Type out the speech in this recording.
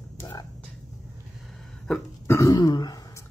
That.